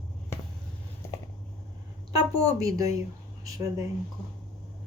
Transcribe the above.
Та пообідаю швиденько.